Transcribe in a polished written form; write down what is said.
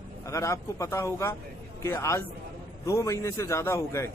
अगर आपको पता होगा कि आज 2 महीने से ज्यादा हो गए।